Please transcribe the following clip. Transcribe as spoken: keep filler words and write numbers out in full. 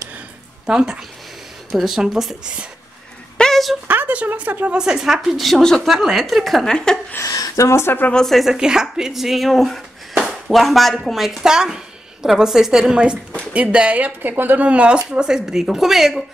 Então tá. Depois eu chamo vocês. Beijo! Ah, deixa eu mostrar pra vocês rapidinho. Hoje eu tô elétrica, né? Deixa eu mostrar pra vocês aqui rapidinho o armário como é que tá. Pra vocês terem uma ideia, porque quando eu não mostro, vocês brigam comigo.